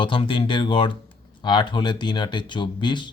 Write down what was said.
প্রথম তিনটের গড় 8 হলে 3 8 24।